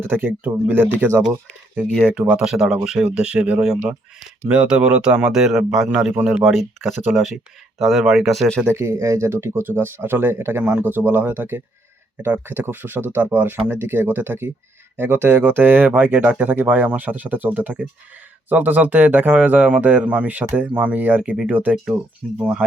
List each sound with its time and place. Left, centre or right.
0.0 s speech: right
2.4 s speech: centre
5.3 s speech: centre
6.4 s speech: centre
8.7 s speech: right
10.6 s speech: right
10.8 s speech: right
12.1 s speech: right
12.5 s speech: right
22.2 s speech: centre